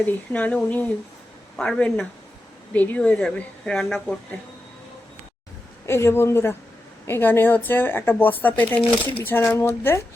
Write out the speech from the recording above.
দিই, নাহলে উনি পারবেন না, দেরি হয়ে যাবে রান্না করতে। এই যে বন্ধুরা, এখানে হচ্ছে একটা বস্তা পেতে নিয়েছি বিছানার মধ্যে।